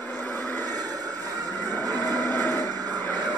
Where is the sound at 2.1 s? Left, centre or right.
Right.